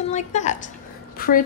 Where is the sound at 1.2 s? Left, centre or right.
Left.